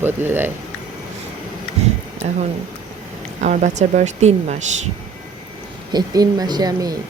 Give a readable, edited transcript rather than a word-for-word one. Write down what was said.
বদলে যায়। এখন আমার বাচ্চার বয়স 3 মাস। এই 3 মাসে আমি